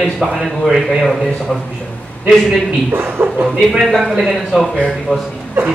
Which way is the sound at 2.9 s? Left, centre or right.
Right.